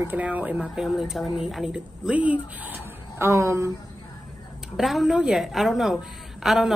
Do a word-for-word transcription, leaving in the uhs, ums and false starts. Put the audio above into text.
Freaking out and my family telling me I need to leave. Um, but I don't know yet. I don't know. I don't know.